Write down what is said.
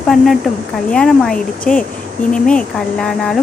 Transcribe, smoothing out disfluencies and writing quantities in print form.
பண்ணட்டும், கல்யாணம் ஆயிடுச்சே, இனிமே கல்லானாலும்.